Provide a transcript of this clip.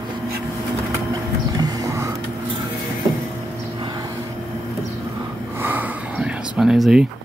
Aí, os painéis aí.